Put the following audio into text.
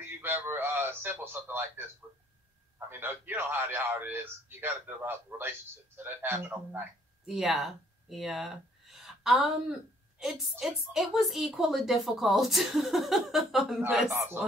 You've ever assembled something like this with? I mean, you know how hard it is. You got to develop relationships, and that happened overnight. Yeah, yeah. It was equally difficult on this one.